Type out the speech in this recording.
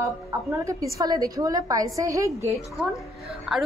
আপোনালোকে পিছফালে দেখিবলৈ পাইছে সেই গেটখন আৰু।